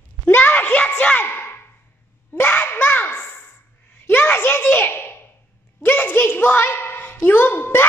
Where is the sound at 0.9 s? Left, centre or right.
Left.